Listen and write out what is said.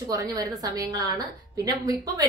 കുറഞ്ഞു വരുന്ന സമയങ്ങളാണ്. പിന്നെ ഇപ്പം.